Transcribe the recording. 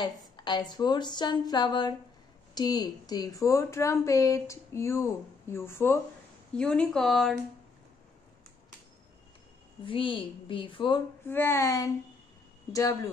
S, S for sunflower. T, T for trumpet. U, U for unicorn. V, V for van. W.